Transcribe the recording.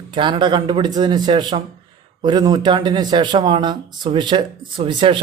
Canada കണ്ടുപിടിച്ചതിന് ശേഷം ഒരു നൂറ്റാണ്ടിന് ശേഷമാണ് സുവിശേഷ.